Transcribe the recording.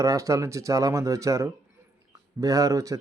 రాష్ట్రాల నుంచి చాలామంది వచ్చారు. బీహారు.